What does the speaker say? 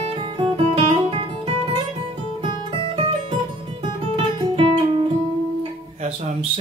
As I'm